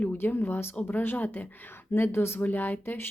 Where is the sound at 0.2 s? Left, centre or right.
Left.